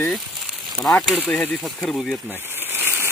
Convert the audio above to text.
पण आकडतं ह्या दिवसात खरबूज येत नाही.